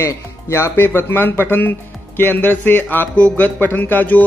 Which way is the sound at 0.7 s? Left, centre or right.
Left.